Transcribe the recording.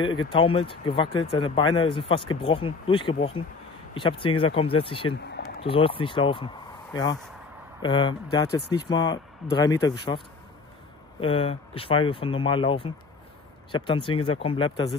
Getaumelt, gewackelt, seine Beine sind fast gebrochen, durchgebrochen. Ich habe zu ihm gesagt, komm, setz dich hin, du sollst nicht laufen. Ja, der hat jetzt nicht mal 3 Meter geschafft, geschweige von normal laufen. Ich habe dann zu ihm gesagt, komm, bleib da sitzen.